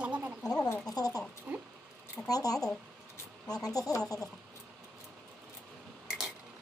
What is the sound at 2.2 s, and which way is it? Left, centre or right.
Speech, left.